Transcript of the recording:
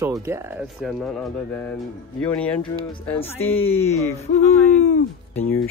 Guests, you're none other than Leonie Andrews and Steve. Woohoo! Can you